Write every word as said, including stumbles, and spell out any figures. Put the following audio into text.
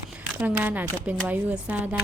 พลังงานอาจจะเป็น vice versa ได้